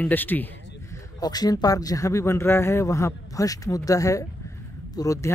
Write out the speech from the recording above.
Industry. Oxygen park जहाँ भी बन रहा है वहाँ फर्स्ट मुद्दा है।